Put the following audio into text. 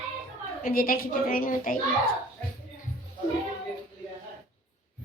যেটা খেতে চাই না ওটাই।